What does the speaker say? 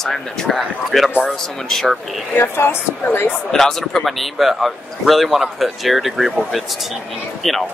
Sign the track. We had to borrow someone's Sharpie. You have to ask super nicely. And I was going to put my name, but I really want to put Jared Agreeable Vids TV. You know.